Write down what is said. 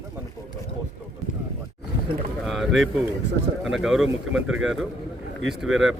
మనకు ఒక పోస్ట్. రేపు మన గౌరవ ముఖ్యమంత్రి గారు ఈస్ట్.